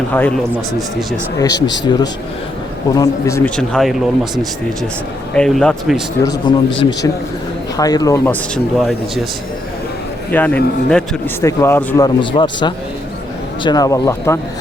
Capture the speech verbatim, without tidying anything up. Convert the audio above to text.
Hayırlı olmasını isteyeceğiz. Eş mi istiyoruz? Bunun bizim için hayırlı olmasını isteyeceğiz. Evlat mı istiyoruz? Bunun bizim için hayırlı olması için dua edeceğiz. Yani ne tür istek ve arzularımız varsa Cenab-ı Allah'tan.